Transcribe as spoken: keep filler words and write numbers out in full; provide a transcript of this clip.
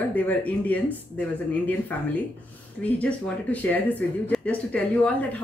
They were Indians. There was an Indian family. We just wanted to share this with you, just to tell you all that.